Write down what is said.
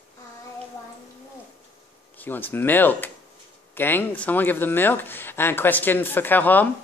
I want milk. She wants milk. Gang, someone give them milk. And question for Khaohom.